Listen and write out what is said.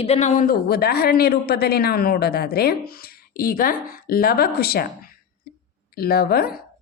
ಇದನ್ನು ಒಂದು ಉದಾಹರಣೆ ರೂಪದಲ್ಲಿ ನಾವು ನೋಡೋದಾದರೆ, ಈಗ ಲವಕುಶ. ಲವ.